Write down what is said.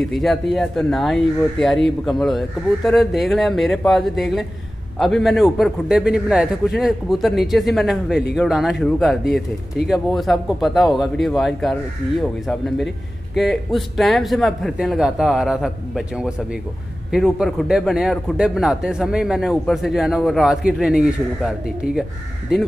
जीती जाती है तो ना ही वो तैयारी मुकम्मल हो। कबूतर देख लें, मेरे पास भी देख लें, अभी मैंने ऊपर खुड्डे भी नहीं बनाए थे, कुछ नहीं, कबूतर नीचे से मैंने हवेली के उड़ाना शुरू कर दिए थे, ठीक है। वो सबको पता होगा, वीडियो वॉच कर की होगी सबने मेरी, कि उस टाइम से मैं फिरते लगाता आ रहा था बच्चों को सभी को। फिर ऊपर खुड्डे बने और खुड्डे बनाते समय मैंने ऊपर से जो है ना वो रात की ट्रेनिंग ही शुरू कर दी, ठीक है। दिन।